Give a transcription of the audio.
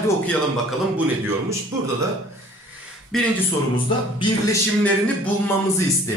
Okuyalım bakalım bu ne diyormuş. Burada da birinci sorumuzda birleşimlerini bulmamızı istemiş.